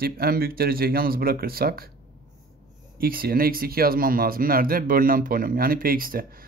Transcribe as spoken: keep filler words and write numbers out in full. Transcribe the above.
En büyük dereceyi yalnız bırakırsak x yerine eksi iki yazmam lazım. Nerede? Bölünen polinom yani Px'te.